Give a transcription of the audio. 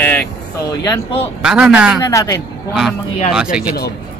So yan po. Para na. Tingnan natin kung anong mangyayari dyan sa loob.